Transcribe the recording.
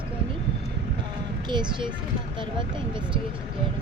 తీసుకొని కేసు చేసి దాని తర్వాత ఇన్వెస్టిగేషన్ చేయడం.